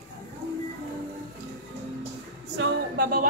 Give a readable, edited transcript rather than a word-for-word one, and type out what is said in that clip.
So, babawas.